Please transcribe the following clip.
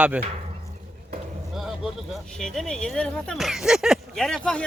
Abi. Şeyde mi? Yeni Refah'ta mı? Ya Refah ya.